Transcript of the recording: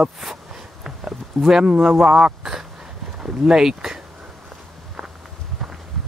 Of Rimrock Lake.